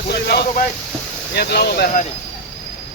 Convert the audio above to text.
એક લાવો ભાઈ હારી.